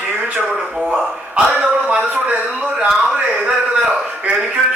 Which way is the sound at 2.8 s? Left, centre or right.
Centre.